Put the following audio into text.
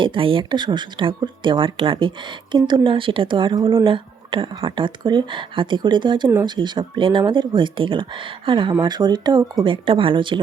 তাই একটা সরস্বতী ঠাকুর দেওয়ার ক্লাবে, কিন্তু না, সেটা তো আর হলো না। ওটা হঠাৎ করে হাতে করে দেওয়ার জন্য সেই সব প্ল্যান আমাদের ভেস্তে গেল। আর আমার শরীরটাও খুব একটা ভালো ছিল।